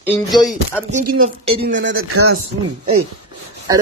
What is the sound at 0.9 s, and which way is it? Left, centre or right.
Speech, right.